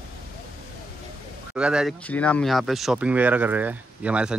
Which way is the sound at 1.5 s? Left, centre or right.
Centre.